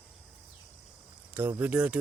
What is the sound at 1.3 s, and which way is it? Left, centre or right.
Speech, right.